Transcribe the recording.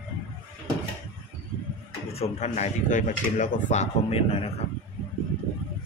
ผู้ชมท่านไหนที่เคยมาชิมแล้วก็ฝากคอมเมนต์หน่อยนะครับ